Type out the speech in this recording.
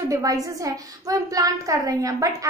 Devices हैं वो implant कर रही हैं, बट।